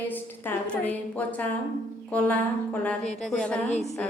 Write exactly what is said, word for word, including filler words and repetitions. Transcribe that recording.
তারপরে পচা কলা, কলার এটা যে আবার খোসা। ইয়ে।